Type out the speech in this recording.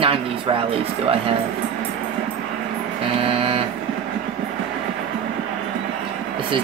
90s rallies do I have? This is